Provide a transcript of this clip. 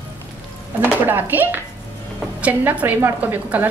ಅದನ್ನು ಕೂಡ ಹಾಕಿ ಚೆನ್ನಾಗಿ ಫ್ರೈ ಮಾಡ್ಕೋಬೇಕು. ಕಲರ್.